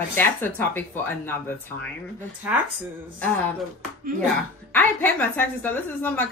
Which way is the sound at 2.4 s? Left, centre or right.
Centre.